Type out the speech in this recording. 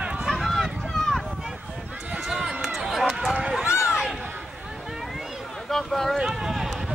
Well done, Barry.